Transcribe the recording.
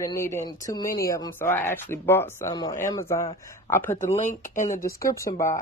Needing too many of them, so I actually bought some on Amazon. I put the link in the description box.